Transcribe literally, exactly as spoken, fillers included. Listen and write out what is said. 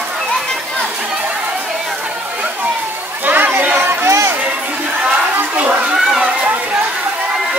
Toda criança que se identificar e dormir corretamente.